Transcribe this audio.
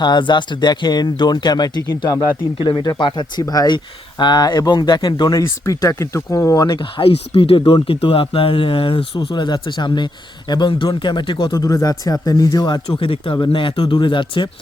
Just দেখেন drone ক্যামেরাটি কিন্তু আমরা 3 কিলোমিটার পাঠাচ্ছি ভাই। এবং দেখেন ড্রোনের স্পিডটা কিন্তু অনেক হাই স্পিডে ড্রোন কিন্তু আপনার চলে যাচ্ছে সামনে। এবং ড্রোন ক্যামেরাটি কত দূরে যাচ্ছে আপনি নিজেও আর চোখে দেখতে পাবেন না, এত দূরে যাচ্ছে।